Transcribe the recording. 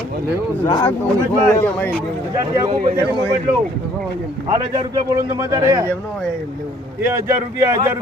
1000 રૂપિયા બોલો ને તમારે. એ 1000 રૂપિયા, 1000.